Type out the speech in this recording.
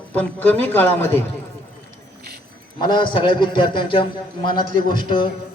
पण कमी काळामध्ये मला सगळ्या विद्यार्थ्यांच्या मनातली गोष्ट.